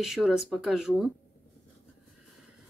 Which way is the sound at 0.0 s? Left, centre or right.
Centre.